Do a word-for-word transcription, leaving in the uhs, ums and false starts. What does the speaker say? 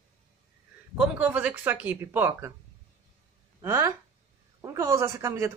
Como que eu vou fazer com isso aqui, pipoca? Hã? Como que eu vou usar essa camiseta?